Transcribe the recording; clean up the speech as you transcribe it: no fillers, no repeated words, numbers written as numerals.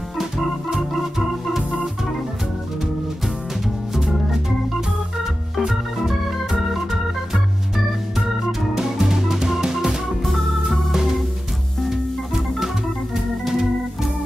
(no speech)